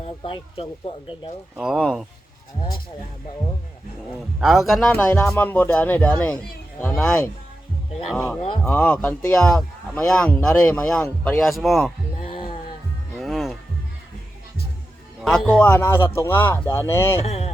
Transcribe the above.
Kay chongko agad daw. Oo. Ah, salaba oh. Ako ka nanay naman mo dane dane. Nanay. Oo. Salamat mo. Oo, kantiya mayang nare mayang parehas mo. Na. Ako ana sa tunga dane.